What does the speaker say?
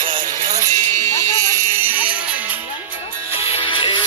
নদী।